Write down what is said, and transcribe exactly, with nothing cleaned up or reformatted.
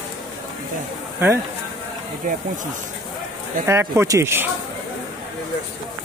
হ্যাঁ, এটা পঁচিশ, এক পঁচিশ।